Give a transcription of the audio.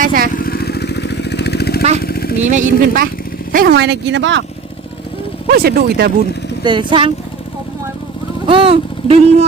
ไปซะ ไปหนีแม่อินขึ้นไป ใช้หอยนะกินนะบ่ โอ้ย สะดุอีตาบุญแต่ช่าง เออ ดึงห